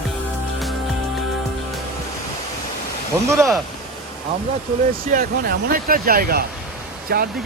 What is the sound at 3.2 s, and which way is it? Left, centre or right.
Speech, centre.